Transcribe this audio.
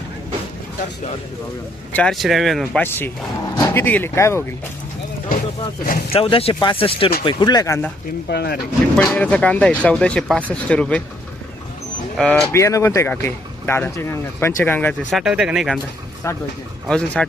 499, 500. किती गेले? काय भाव गेले? 1465 रुपये. कुठला आहे कांदा? पिंपळणारे. पिंपळनेराचा कांदा आहे, 1465 रुपये. बियाणं कोणतं आहे काके दादा? पंचगंगाचे. साठवते का नाही कांदा? अजून साठ.